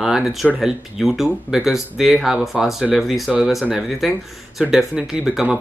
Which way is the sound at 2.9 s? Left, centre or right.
Centre.